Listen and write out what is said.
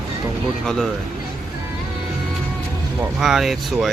ตรงรุ่นเขาเลย เบาะผ้านี่สวย